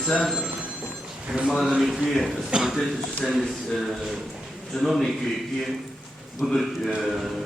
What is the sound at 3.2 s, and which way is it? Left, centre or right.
Speech, left.